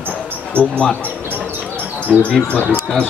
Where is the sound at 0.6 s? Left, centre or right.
Left.